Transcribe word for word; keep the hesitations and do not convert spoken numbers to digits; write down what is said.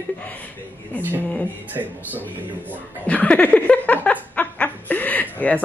And then table so we can do work. Yes.